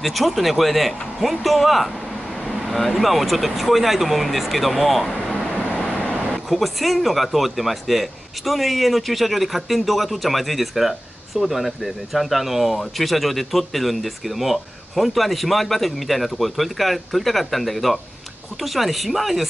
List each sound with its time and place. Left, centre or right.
0.0 s speech: centre
6.3 s speech: centre